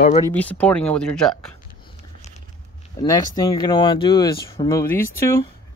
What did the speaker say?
Already be supporting it with your jack. The next thing you're going to want to do is remove these two.